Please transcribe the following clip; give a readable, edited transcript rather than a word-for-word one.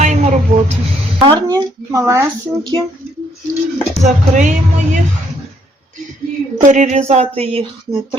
Маємо роботу. Гарні, малесенькі. Закриємо їх. Перерізати їх не треба.